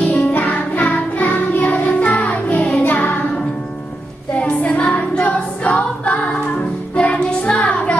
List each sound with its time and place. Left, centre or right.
0.0 s music: left
4.3 s a capella: left
7.0 s child singing: left